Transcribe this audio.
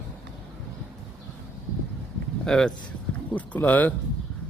Evet, kurt kulağı.